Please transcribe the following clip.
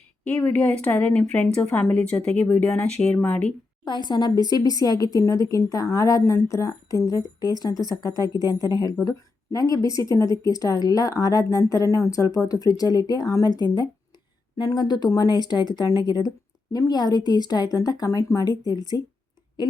ಈ ವಿಡಿಯೋ ಇಷ್ಟ ಆದರೆ ನಿಮ್ಮ ಫ್ರೆಂಡ್ಸು, ಫ್ಯಾಮಿಲಿ ಜೊತೆಗೆ ವಿಡಿಯೋನ ಶೇರ್ ಮಾಡಿ. ಪಾಯಸನ ಬಿಸಿ ಬಿಸಿಯಾಗಿ ತಿನ್ನೋದಕ್ಕಿಂತ ಆರಾದ ನಂತರ ತಿಂದರೆ ಟೇಸ್ಟ್ ಅಂತೂ ಸಖತ್ತಾಗಿದೆ ಅಂತಲೇ ಹೇಳ್ಬೋದು. ನನಗೆ ಬಿಸಿ ತಿನ್ನೋದಕ್ಕೆ ಇಷ್ಟ ಆಗಲಿಲ್ಲ. ಆರಾದ ನಂತರನೇ ಒಂದು ಸ್ವಲ್ಪ ಹೊತ್ತು ಫ್ರಿಜ್ಜಲ್ಲಿಟ್ಟು ಆಮೇಲೆ ತಿಂದೆ. ನನಗಂತೂ ತುಂಬಾ ಇಷ್ಟ ಆಯಿತು ತಣ್ಣಗಿರೋದು. ನಿಮಗೆ ಯಾವ ರೀತಿ ಇಷ್ಟ ಆಯಿತು ಅಂತ ಕಮೆಂಟ್ ಮಾಡಿ ತಿಳಿಸಿ. ಇಲ್ಲಿ.